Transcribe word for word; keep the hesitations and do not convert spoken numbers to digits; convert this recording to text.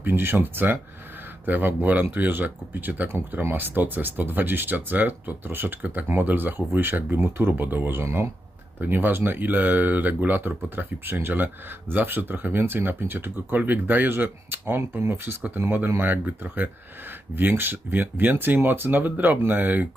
pięćdziesiąt C, to ja Wam gwarantuję, że jak kupicie taką, która ma sto C, sto dwadzieścia C, to troszeczkę tak model zachowuje się, jakby mu turbo dołożono. To nieważne, ile regulator potrafi przyjąć, ale zawsze trochę więcej napięcia czegokolwiek daje, że on pomimo wszystko ten model ma jakby trochę większy, więcej mocy, nawet drobne.